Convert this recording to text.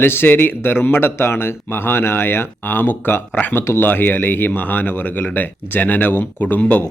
തലശ്ശേരി ധർമ്മടത്താണ് മഹാനായ ആമുക്ക റഹ്മത്തുള്ളാഹി അലൈഹി മഹാനവറുകളുടെ ജനനവും കുടുംബവും.